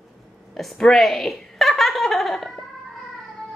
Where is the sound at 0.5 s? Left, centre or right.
Centre.